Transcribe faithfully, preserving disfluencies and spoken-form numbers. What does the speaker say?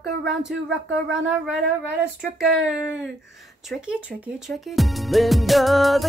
Around to rock around, alright, alright, it's tricky. Tricky, tricky, tricky. Linda the